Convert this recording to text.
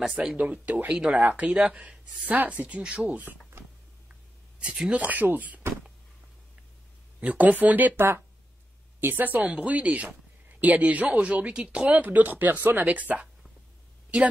Masaïl, dans le tawhid, dans la aqidah, ça c'est une chose. C'est une autre chose. Ne confondez pas. Et ça, ça embrouille des gens. Il y a des gens aujourd'hui qui trompent d'autres personnes avec ça. Il a